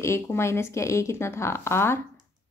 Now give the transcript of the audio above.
ए को माइनस किया, ए कितना था आर।